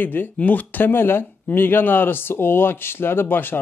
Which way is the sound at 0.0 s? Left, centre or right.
Left.